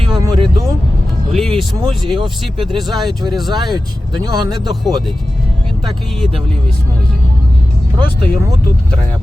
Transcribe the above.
Лівому ряду, в лівій смузі, його всі підрізають, вирізають, до нього не доходить. Він так і їде в лівій смузі. Просто йому тут треба.